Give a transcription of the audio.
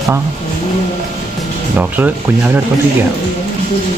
ആ ഡോക്ടർ കുഞ്ഞാവിനെ എടുത്തോണ്ടിരിക്കുക.